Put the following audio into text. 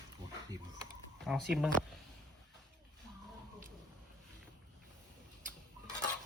โอ้ ซิม เอาซิมเบิ่ง